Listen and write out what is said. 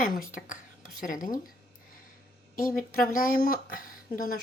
Ось так посередині. І відправляємо до нашого.